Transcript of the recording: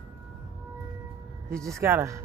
You just gotta